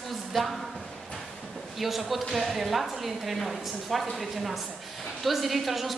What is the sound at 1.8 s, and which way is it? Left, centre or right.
Speech, centre.